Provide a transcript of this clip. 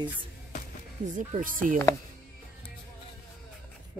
Zipper seal.